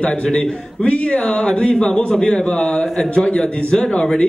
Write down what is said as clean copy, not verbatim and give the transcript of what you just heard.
Times already. I believe most of you have enjoyed your dessert already.